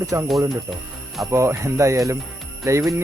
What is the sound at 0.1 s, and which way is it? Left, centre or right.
Speech, right.